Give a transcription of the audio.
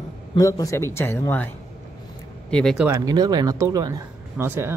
Nước nó sẽ bị chảy ra ngoài. Thì về cơ bản cái nước này nó tốt các bạn nhé. Nó sẽ